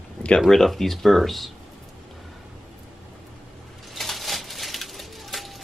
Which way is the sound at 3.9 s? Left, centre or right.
Centre.